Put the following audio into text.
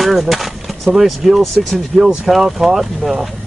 And some nice gills, 6-inch gills Kyle caught, and